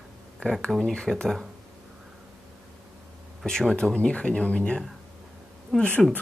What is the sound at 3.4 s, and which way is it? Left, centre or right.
Speech, centre.